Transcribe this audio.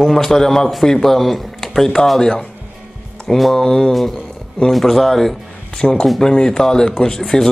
Uma história má que fui para a Itália, um empresário tinha um clube na minha Itália, fez.